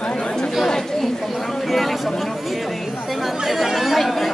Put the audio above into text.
Como no quieren, como no quieren.